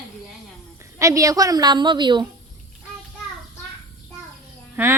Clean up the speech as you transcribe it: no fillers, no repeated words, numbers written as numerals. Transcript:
ไอเบียร์คนอำลำบ่วิว